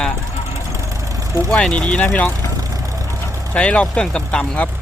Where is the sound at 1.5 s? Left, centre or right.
Centre.